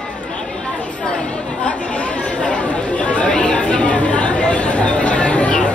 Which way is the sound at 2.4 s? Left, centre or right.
Left.